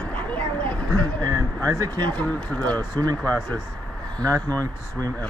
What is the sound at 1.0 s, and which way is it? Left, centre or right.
Speech, right.